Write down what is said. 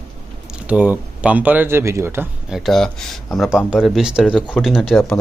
তো পাম্পারের যে ভিডিওটা, এটা আমরা পাম্পারের বিস্তারিত খুঁটিনাটি আপনাদের।